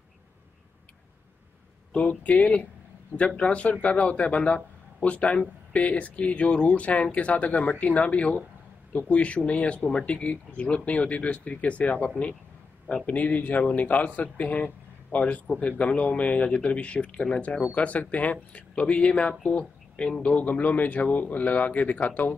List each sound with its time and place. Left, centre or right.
1.9 s a man's voice: left
17.6 s a man's voice: left
20.2 s speech: left